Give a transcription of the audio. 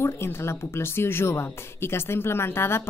Entre la població jove i que està implementada.